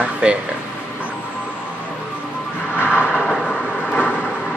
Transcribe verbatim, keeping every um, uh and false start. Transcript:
Fair.